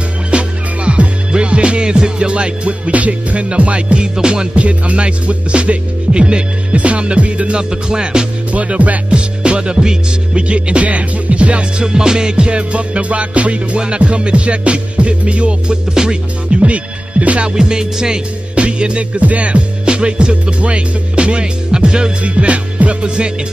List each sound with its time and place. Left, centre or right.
0.3 s music: right
4.6 s music: right
7.9 s music: right
8.5 s music: right
9.4 s music: right
11.8 s music: right
15.7 s music: right
16.5 s music: right
17.6 s music: right
18.5 s music: right
22.2 s music: right